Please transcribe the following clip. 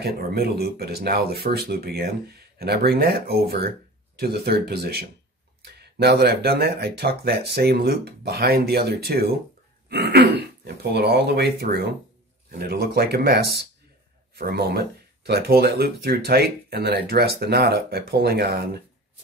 Or middle loop, but is now the first loop again, and I bring that over to the third position. Now that I've done that, I tuck that same loop behind the other two and pull it all the way through, and it'll look like a mess for a moment till I pull that loop through tight, and then I dress the knot up by pulling on